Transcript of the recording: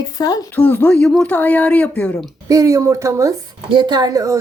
Geleneksel tuzlu yumurta ayarı yapıyorum. Bir yumurtamız yeterli.